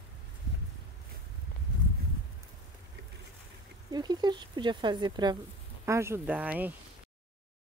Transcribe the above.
E o que que a gente podia fazer pra ajudar, hein?